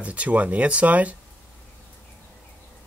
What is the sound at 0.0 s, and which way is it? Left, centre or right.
Speech, right.